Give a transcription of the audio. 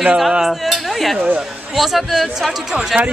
Honestly, I don't know yet. We'll also have to talk to Coach.